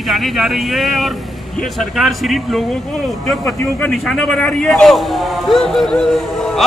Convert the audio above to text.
जाने जा रही है और ये सरकार सिर्फ लोगों को, उद्योगपतियों का निशाना बना रही है।